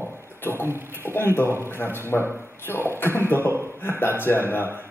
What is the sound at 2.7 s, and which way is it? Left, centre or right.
Speech, right.